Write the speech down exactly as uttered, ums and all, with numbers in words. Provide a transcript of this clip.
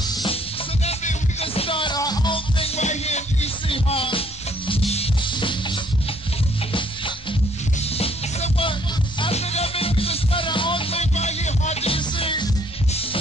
So that means we can start our own thing right here in D C, huh? So what? I said that means we can start our own thing right here, huh, D C?